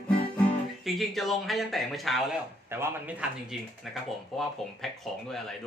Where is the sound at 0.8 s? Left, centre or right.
Centre.